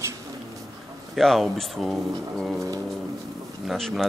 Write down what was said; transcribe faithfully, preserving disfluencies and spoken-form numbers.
Ja, v bistvu naši mladi.